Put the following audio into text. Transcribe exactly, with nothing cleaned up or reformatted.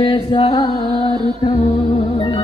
Sarita.